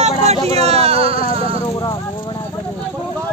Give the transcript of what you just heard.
बना दिया प्रोग्राम, वो बना दिया प्रोग्राम, वो बना दिया।